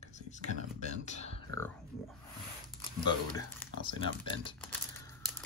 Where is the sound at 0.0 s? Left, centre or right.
Left.